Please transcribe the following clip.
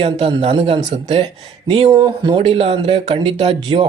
ಅಂತ ನನಗನ್ಸುತ್ತೆ. ನೀವು ನೋಡಿಲ್ಲ ಅಂದರೆ ಖಂಡಿತ ಜಿಯೋ.